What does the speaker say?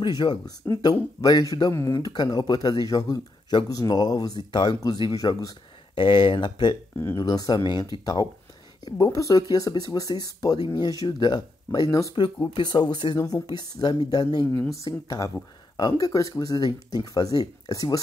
Jogos. Então vai ajudar muito o canal para trazer jogos novos e tal, inclusive jogos no lançamento e tal. E bom, pessoal, eu queria saber se vocês podem me ajudar. Mas não se preocupe, pessoal, vocês não vão precisar me dar nenhum centavo. A única coisa que vocês têm que fazer é, se você